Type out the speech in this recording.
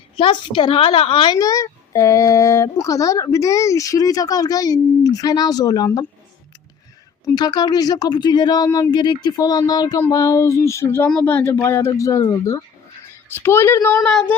Lastikler hala aynı. Bu kadar. Bir de şurayı takarken fena zorlandım. Bunu takarken işte kaputu ileri almam gerekti falan derken bayağı uzun sürdü ama bence bayağı da güzel oldu. Spoiler normalde.